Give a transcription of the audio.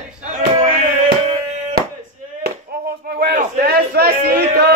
Ojos muy buenos. Despacito.